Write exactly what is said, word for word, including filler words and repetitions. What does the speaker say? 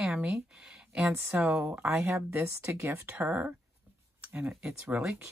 Tammy. And so I have this to gift her, and it's really cute.